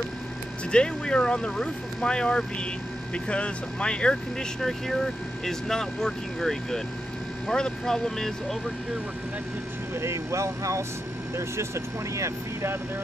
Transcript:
Today we are on the roof of my RV because my air conditioner here is not working very good. Part of the problem is over here we're connected to a well house. There's just a 20 amp feed out of there.